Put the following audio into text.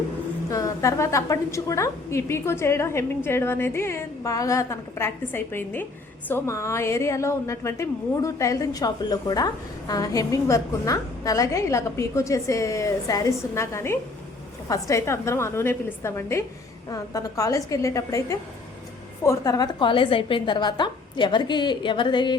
తర్వాత అప్పటి నుంచి కూడా ఈ పీకో చేయడం, హెమ్మింగ్ చేయడం అనేది బాగా తనకు ప్రాక్టీస్ అయిపోయింది. సో మా ఏరియాలో ఉన్నటువంటి 3 టైలరింగ్ షాపుల్లో కూడా హెమ్మింగ్ వర్క్ ఉన్నా, అలాగే ఇలాగ పీకో చేసే శారీస్ ఉన్నా కానీ ఫస్ట్ అయితే అందరం అనునే పిలుస్తామండి. తను కాలేజ్కి వెళ్ళేటప్పుడైతే 4 తర్వాత కాలేజ్ అయిపోయిన తర్వాత ఎవరిది.